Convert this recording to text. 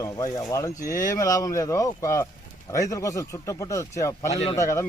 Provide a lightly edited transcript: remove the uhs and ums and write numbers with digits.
వాళ్ళ నుంచి ఏమీ లాభం లేదు. రైతుల కోసం చుట్టుపుట్ట పల్లెలు ఉంటాయి కదా.